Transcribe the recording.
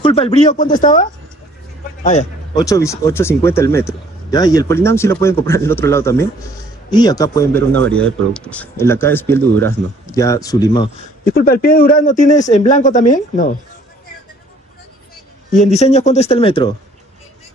Disculpa, ¿el brillo cuánto estaba? Ah, ya, 8.50 el metro. Ya, y el Polinam sí lo pueden comprar en el otro lado también. Y acá pueden ver una variedad de productos. El acá es piel de durazno, ya sublimado. Disculpa, ¿el pie de durazno tienes en blanco también? No. ¿Y en diseño cuánto está el metro?